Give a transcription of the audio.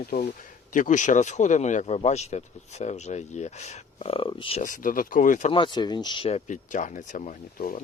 Магнітолу. Текущі розходи, ну, як ви бачите, тут це вже є. Зараз додаткову інформацію, він ще підтягнеться, магнітола.